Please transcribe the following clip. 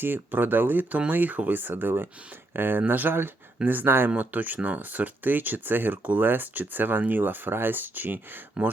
Продали, то ми їх висадили. На жаль, не знаємо точно сорти, чи це Геркулес, чи це Ваніла Фрайс, чи може.